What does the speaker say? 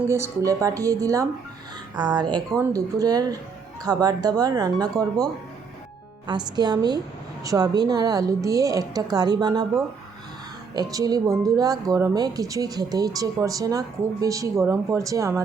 স্কুলে পাঠিয়ে দিলাম। আর এখন দুপুরের খাবার দাবার রান্না করব। আজকে আমি সয়াবিন আর আলু দিয়ে একটা কারি বানাবো। অ্যাকচুয়ালি বন্ধুরা, গরমে কিছুই খেতে ইচ্ছে করছে না, খুব বেশি গরম পড়ছে। আমার।